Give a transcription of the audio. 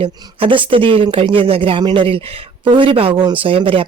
അധസ്ഥിതിയിലും കഴിഞ്ഞിരുന്ന ഗ്രാമീണരിൽ ഭൂരിഭാഗവും സ്വയം.